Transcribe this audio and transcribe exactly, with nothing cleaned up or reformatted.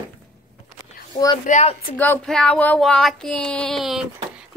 We're about to go power walking.